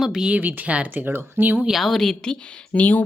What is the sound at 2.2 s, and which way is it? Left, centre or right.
Speech, left.